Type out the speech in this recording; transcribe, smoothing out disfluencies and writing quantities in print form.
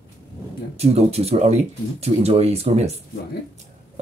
To go to school early to enjoy school meals. Right.